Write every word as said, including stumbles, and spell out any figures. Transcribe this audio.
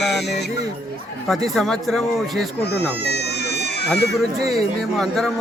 అనేది ప్రతి సంవత్సరము చేసుకుంటున్నాము. అందు గురించి మేము అందరము.